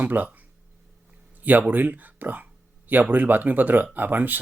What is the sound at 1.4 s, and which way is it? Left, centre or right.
Speech, right.